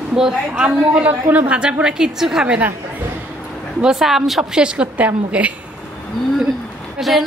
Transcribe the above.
আম্মু হলো কোনো ভাজা পোড়া কিচ্ছু খাবে না, বলছে আম সব শেষ করতে আম্মুকে।